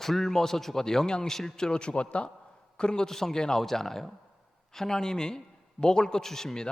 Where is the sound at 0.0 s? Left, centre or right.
Centre; by 2.3 s left.